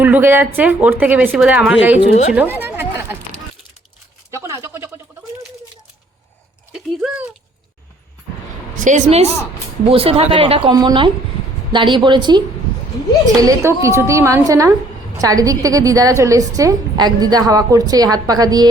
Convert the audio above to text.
চুল ঢুকে যাচ্ছে, ওর থেকে বেশি বোধহয় আমার গায়ে চুল ছিল। শেষমেশ বসে থাকার এটা কম্য নয়, দাঁড়িয়ে পড়েছি। ছেলে তো কিছুতেই মানছে না, চারিদিক থেকে দিদারা চলে এসছে। এক দিদা হাওয়া করছে হাত পাখা দিয়ে।